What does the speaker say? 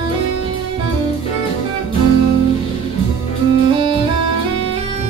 (no speech)